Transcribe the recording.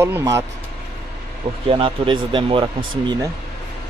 No mato, porque a natureza demora a consumir, né?